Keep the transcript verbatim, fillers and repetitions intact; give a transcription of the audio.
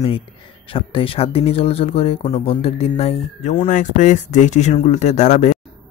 Minute. সপ্তাহে সাত দিনই চলাচল করে, কোনো বন্ধের দিন নাই। যমুনা এক্সপ্রেস যে স্টেশনগুলোতে দাঁড়াবে।